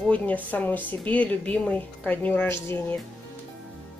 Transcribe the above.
Сегодня самой себе, любимой, ко дню рождения.